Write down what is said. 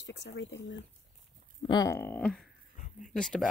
Fix everything though. Oh, just about.